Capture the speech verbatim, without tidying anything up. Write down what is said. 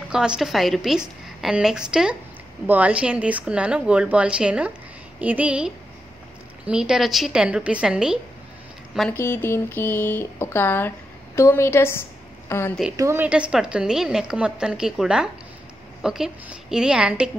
Cost five rupees. And next ball chain తీసుకున్నాను, gold ball chain. ఇది metre వచ్చి ten rupees అండి. మనకి దీనికి ఒక టూ మీటర్స్ అంతే, టూ మీటర్స్ పడుతుంది నెక్ మొత్తానికి కూడా. ఓకే, ఇది యాంటిక్.